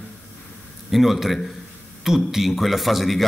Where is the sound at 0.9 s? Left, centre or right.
Centre.